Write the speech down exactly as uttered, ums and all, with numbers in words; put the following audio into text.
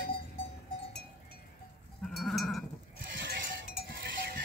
(no speech)